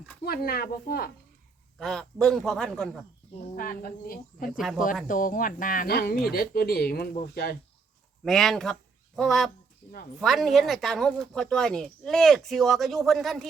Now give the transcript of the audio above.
งวดหน้าบ่พ่อ ก็เบิ้งพอพันธุ์ก่อนครับ ผ่านกันสิ เพิ่นสิเปิดโตงวดหน้าเนาะ ยังมีเด็ดตัวนี้อีกมันบ่ใจ แมนครับ เพราะว่า พี่น้อง ฝันเห็นอาจารย์ของพ่อจ้อยนี่ เลขสิออกอายุเพิ่นทันที